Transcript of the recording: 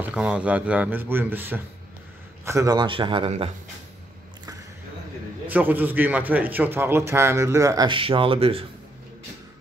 Kanal izləyicilərimiz, bu gün biz sizə Xırdalan şəhərində çox ucuz qiymətə iki otaqlı, təmirli və əşyalı bir.